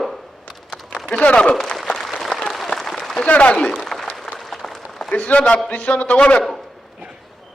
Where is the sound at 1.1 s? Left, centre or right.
Left.